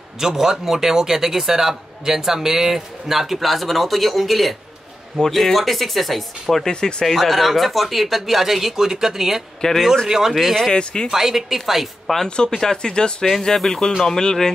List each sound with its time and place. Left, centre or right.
0.2 s speech: centre
6.7 s speech: left
7.2 s speech: centre
9.6 s speech: left
10.0 s speech: centre
10.3 s speech: centre
10.7 s speech: left
11.1 s speech: centre
12.3 s speech: left